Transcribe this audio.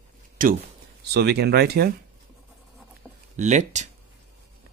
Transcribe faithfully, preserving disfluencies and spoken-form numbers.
two. So we can write here, let.